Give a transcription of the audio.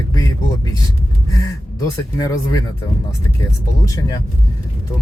Якби її було більше. Досить нерозвинуте у нас таке сполучення.